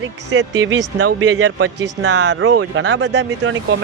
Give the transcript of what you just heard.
તારીખ છે 23/9/2025ના રોજ. ઘણા બધા મિત્રોની.